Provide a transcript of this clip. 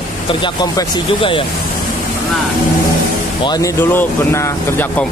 Kerja konveksi juga ya? Pernah. Oh, ini dulu pernah kerja.